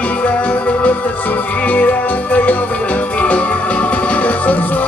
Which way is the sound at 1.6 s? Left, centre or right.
Left.